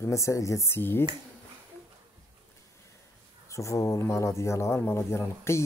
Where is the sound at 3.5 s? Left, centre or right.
Left.